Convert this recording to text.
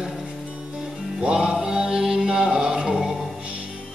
Waen a rhos.